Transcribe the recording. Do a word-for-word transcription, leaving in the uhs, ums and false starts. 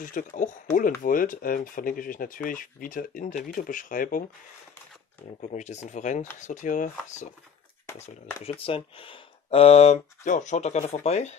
Stück auch holen wollt, ähm, verlinke ich euch natürlich wieder in der Videobeschreibung. Dann gucken, wie ich das in rein sortiere. So, das sollte alles geschützt sein. Ähm, ja, schaut da gerne vorbei.